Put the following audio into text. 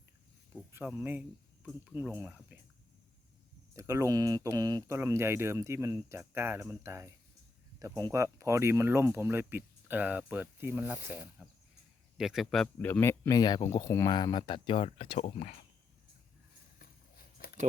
ปลูกซ่อมไม่เพิ่งลงเหรอครับเนี่ย แต่ก็ลงตรงต้นลำไยเดิมที่มันจากก้าแล้วมันตาย แต่ผมก็พอดีมันล่มผมเลยปิดเปิดที่มันรับแสงครับ เดี๋ยวสักแป๊บเดี๋ยวแม่ยายผมก็คงมาตัดยอดชะอมนะครับ